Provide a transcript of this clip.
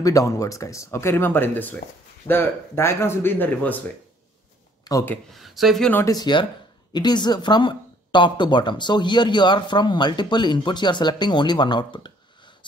Be downwards, guys. Okay, remember in this way. The diagrams will be in the reverse way. Okay, so if you notice here, it is from top to bottom. So here you are from multiple inputs, you are selecting only one output.